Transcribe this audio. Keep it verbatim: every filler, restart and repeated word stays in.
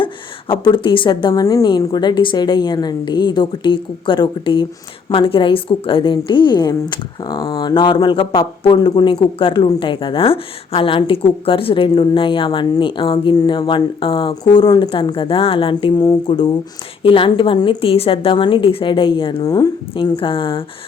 అప్పుడు తీసేద్దామని నేను కూడా డిసైడ్ అయ్యానండి. ఇది ఒకటి కుక్కర్ ఒకటి, మనకి రైస్ కుక్కర్ అదేంటి నార్మల్గా పప్పు వండుకునే కుక్కర్లు ఉంటాయి కదా, అలాంటి కుక్కర్స్ రెండు ఉన్నాయి. అవన్నీ గిన్నె వన్ కూర వండుతాను కదా అలాంటి మూకుడు, ఇలాంటివన్నీ తీసేద్దామని డిసైడ్ అయ్యాను. ఇంకా.